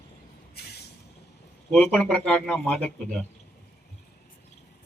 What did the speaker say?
કોઈ પણ પ્રકારના માદક પદાર્થ.